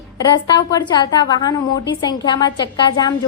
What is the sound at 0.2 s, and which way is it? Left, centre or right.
A woman's voice, centre.